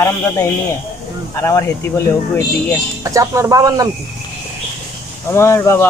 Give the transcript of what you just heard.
হারামজাদা এমিয়া, আর আমার হেতি বলে ওগো এদিকে। আচ্ছা, আপনার বাবার নাম কি? আমার বাবা।